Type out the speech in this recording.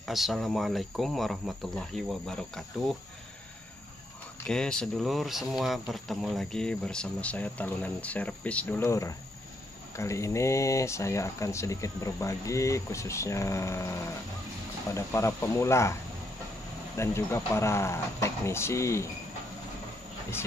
Assalamualaikum warahmatullahi wabarakatuh. Oke sedulur semua, bertemu lagi bersama saya Talunan Servis dulur. Kali ini saya akan sedikit berbagi khususnya kepada para pemula dan juga para teknisi. Di